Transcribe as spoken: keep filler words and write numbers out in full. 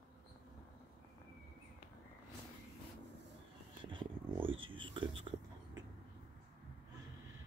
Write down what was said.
Mäusi ist ganz kaputt.